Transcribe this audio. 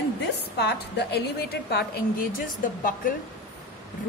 And this part, the elevated part, engages the buccal